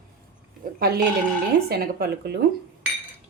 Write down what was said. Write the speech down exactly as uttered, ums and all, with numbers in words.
పల్లీలండి, శనగ పలుకులు.